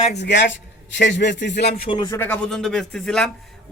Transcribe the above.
Max gas শেষ বেচতেছিলাম 1600 টাকা পর্যন্ত বেচতেছিলাম।